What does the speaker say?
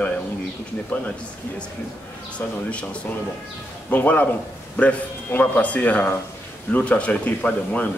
À Yaoundé, que tu n'es pas un artiste qui exprime ça dans une chanson. Mais bon. Bon, voilà, bon. Bref, on va passer à l'autre actualité, pas de moindre.